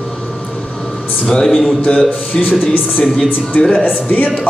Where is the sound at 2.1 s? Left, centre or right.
Left.